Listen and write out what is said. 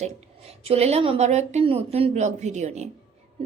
চলে এলাম আবারও একটা নতুন ব্লগ ভিডিও নিয়ে।